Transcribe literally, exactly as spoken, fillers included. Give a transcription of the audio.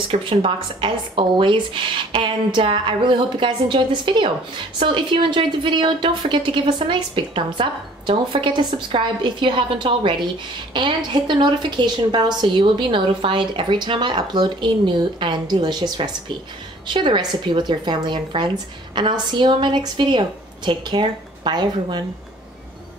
Description box as always, and uh, I really hope you guys enjoyed this video. So if you enjoyed the video, don't forget to give us a nice big thumbs up. Don't forget to subscribe if you haven't already, and hit the notification bell so you will be notified every time I upload a new and delicious recipe. Share the recipe with your family and friends, and I'll see you in my next video. Take care. Bye everyone.